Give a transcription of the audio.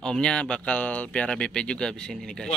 Omnya bakal piara BP juga abis ini nih guys.